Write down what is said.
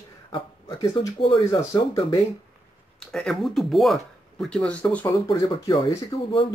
A questão de colorização também é muito boa, porque nós estamos falando, por exemplo, aqui, ó, esse aqui é o do ano.